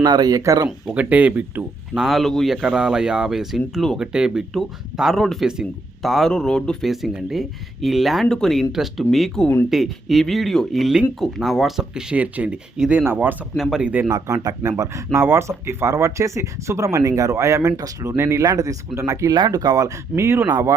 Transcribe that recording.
ఎకరం ఒకటే బిట్టు, 4 ఎకరాల 50 సెంట్లు ఒకటే bit, tar road facing, తారు రోడ్డు ఫేసింగ్ అండి. ఈ ల్యాండ్ కొని ఇంట్రెస్ట్ మీకు ఉంటే ఈ వీడియో, ఈ లింక్ నా వాట్సాప్కి షేర్ చేయండి. ఇదే నా వాట్సాప్ నెంబర్, ఇదే నా కాంటాక్ట్ నెంబర్. నా వాట్సాప్కి ఫార్వర్డ్ చేసి, సుబ్రహ్మణ్యం గారు, I'm interested, నేను ఈ ల్యాండ్ తీసుకుంటాను, నాకు ఈ ల్యాండ్ కావాలి, మీరు నా.